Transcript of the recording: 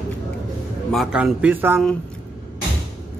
Makan pisang.